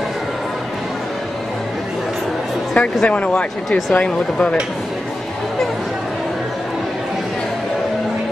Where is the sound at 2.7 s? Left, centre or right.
Left.